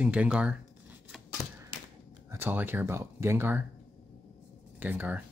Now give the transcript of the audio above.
Gengar. That's all I care about. Gengar. Gengar.